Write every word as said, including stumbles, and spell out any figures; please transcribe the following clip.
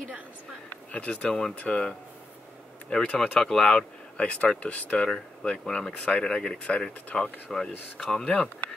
He does, but I just don't want to. Every time I talk loud, I start to stutter. Like when I'm excited, I get excited to talk, so I just calm down.